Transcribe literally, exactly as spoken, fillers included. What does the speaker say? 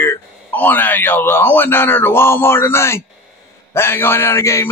I want to ask y'all something. I went down there to Walmart today. I going down and gave me.